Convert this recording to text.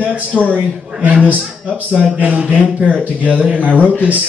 That story and this upside down Dan Parrott together, and I wrote this.